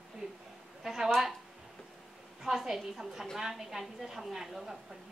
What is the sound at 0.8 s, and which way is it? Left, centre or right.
Speech, centre.